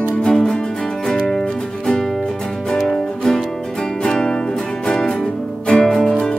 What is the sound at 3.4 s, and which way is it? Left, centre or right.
Music, centre.